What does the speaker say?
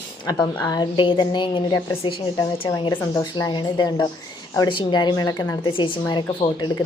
അപ്പം ആ ഡേ തന്നെ ഇങ്ങനെ ഒരു അപ്രിസിയേഷൻ കിട്ടാന്ന് വെച്ചാൽ ഭയങ്കര സന്തോഷമുള്ളതാണ്. ഇത് കണ്ടോ, അവിടെ ശിങ്കാരിമേളൊക്കെ നടത്തി ചേച്ചിമാരൊക്കെ ഫോട്ടോ എടുക്കുന്ന.